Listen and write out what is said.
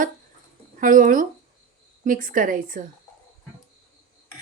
हळूहळू मिक्स करायचं.